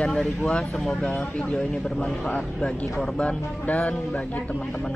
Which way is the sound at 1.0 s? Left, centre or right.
Left.